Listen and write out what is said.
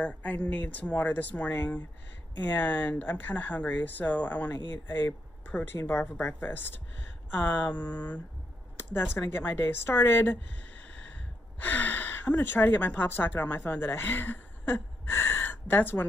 I need some water this morning and I'm kind of hungry, so I want to eat a protein bar for breakfast. That's going to get my day started. I'm going to try to get my PopSocket on my phone today. That's one